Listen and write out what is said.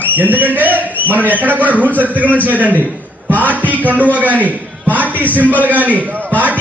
ఎందుకంటే మనం ఎక్కడ కూడా రూల్స్ అతిక్రమించలేదండి. పార్టీ కండువా గాని, పార్టీ సింబల్ గాని, పార్టీ.